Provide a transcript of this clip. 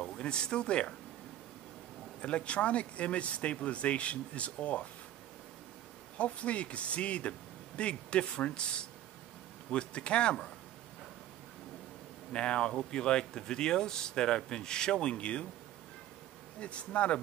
And it's still there. Electronic image stabilization is off. Hopefully you can see the big difference with the camera. Now, I hope you like the videos that I've been showing you. It's not a